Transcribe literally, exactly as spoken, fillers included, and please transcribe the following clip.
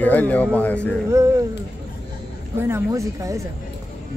Ahí le vamos a decir. Buena música esa.